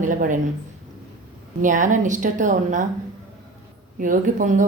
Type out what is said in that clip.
నిలబడెను. జ్ఞాన నిష్ఠతో ఉన్న యోగిపుంగ.